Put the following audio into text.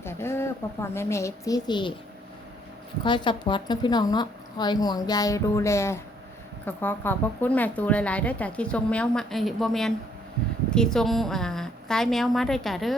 จ้ะเด้อพ่อพ่อแม่แม่ FC ที่ คอย support เนาะพี่น้องเนาะคอยห่วงใยดูแล ก็ขอขอบพระคุณแม่ตูหลายๆเด้อจ้ะที่ส่งแมวมาเอ้ยบ่แม่น ที่ส่ง ทรายแมวมาเด้อจ้ะเด้อ